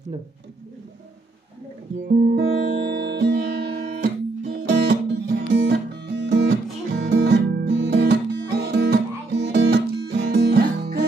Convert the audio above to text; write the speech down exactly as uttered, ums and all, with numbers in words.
ल।